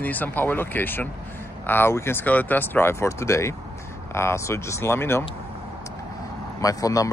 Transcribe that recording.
Nissan Poway location. We can schedule a test drive for today. So just let me know. My phone number.